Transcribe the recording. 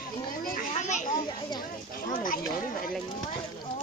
Nó một nhớ đi vậy.